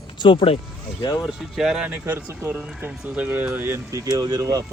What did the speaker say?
चोपडं आहे. ह्या वर्षी चार आणि खर्च करून तुमचं सगळं NPK वगैरे वापर.